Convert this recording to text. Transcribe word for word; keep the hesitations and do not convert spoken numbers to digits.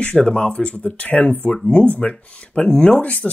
Of the mouth is with the ten foot movement, but notice the